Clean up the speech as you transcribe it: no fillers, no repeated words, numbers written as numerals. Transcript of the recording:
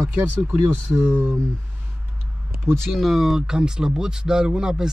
Chiar sunt curios, puțin cam slăbuț, dar una peste.